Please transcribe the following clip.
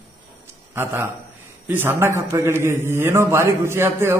ಆತ ಈ ಸಣ್ಣ ಕಪ್ಪೆಗಳಿಗೆ ಏನೋ ಭಾರಿ ಖುಷಿ ಆಗ್ತದೆ.